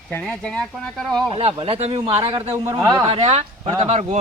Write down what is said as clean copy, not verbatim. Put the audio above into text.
ચણ્યા ચણ્યા કોના કરો હો? અલા, ભલે તમે મારા કરતા ઉંમરમાં મોટા રહ્યા, પણ તમારા.